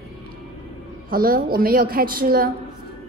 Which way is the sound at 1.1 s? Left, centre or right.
Right.